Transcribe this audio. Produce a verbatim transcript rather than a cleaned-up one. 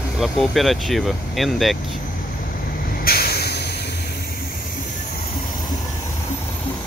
Pela cooperativa Endec.